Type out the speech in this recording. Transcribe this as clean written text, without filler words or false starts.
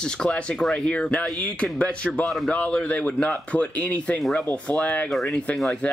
Is classic right here. Now, you can bet your bottom dollar they would not put anything Rebel Flag or anything like that.